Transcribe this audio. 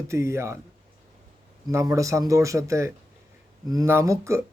തീയാൽ നമ്മുടെ സന്തോഷത്തെ നമുക്ക്.